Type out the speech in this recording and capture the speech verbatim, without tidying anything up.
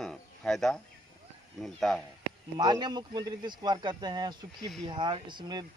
फायदा मिलता है। माननीय मुख्यमंत्री नीतीश कुमार कहते हैं सुखी बिहार समृद्ध।